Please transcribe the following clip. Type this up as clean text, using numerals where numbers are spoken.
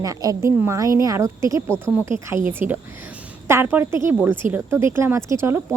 না। একদিন মা এনে আড়ত থেকে প্রথম ওকে খাইয়েছিল, তারপর থেকেই বলছিল। তো দেখলাম আজকে চলো।